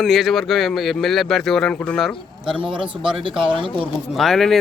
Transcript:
నియోజకవర్గం ఎమ్మెల్యే అభ్యర్థి ఎవరు అనుకుంటున్నారు? ధర్మవరం సుబ్బారెడ్డి కావాలని కోరుకుంటున్నాను. ఆయనని.